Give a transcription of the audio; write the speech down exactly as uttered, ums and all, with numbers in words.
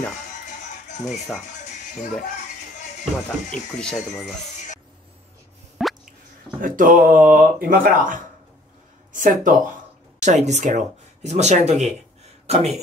なモンスター飲んで、またゆっくりしたいと思います。えっと、今からセットしたいんですけど、いつも試合の時、髪。